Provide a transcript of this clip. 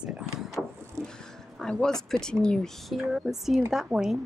I was putting you here, but see, that way.